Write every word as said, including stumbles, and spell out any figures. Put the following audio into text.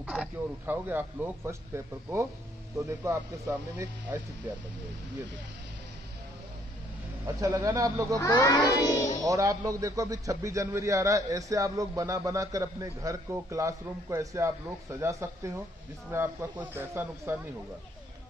ऊपर की ओर उठाओगे आप लोग फर्स्ट पेपर को, तो देखो आपके सामने में एक आइस तैयार बन जाएगी। ये देखो, अच्छा लगा ना आप लोगों को? और आप लोग देखो अभी छब्बीस जनवरी आ रहा है, ऐसे आप लोग बना बना कर अपने घर को, क्लासरूम को ऐसे आप लोग सजा सकते हो, जिसमें आपका कोई पैसा नुकसान नहीं होगा।